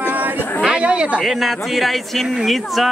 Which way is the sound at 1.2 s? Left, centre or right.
Centre.